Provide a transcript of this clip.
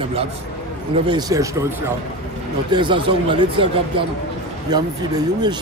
Platz. Und da wäre ich sehr stolz drauf. Nach der Saison, die wir letztes Jahr gehabt haben, wir haben viele junge